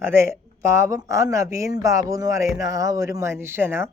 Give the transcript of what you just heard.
അതെ, പാവം ആ നവീൻ ബാബു എന്ന് പറയുന്ന ആ ഒരു മനുഷ്യനാ.